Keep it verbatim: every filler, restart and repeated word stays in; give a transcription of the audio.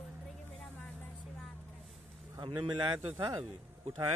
बोल रही है मेरा मामा से बात कर। हमने मिलाया तो था, अभी उठाया।